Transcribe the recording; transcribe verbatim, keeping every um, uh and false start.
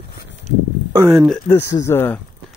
And this is a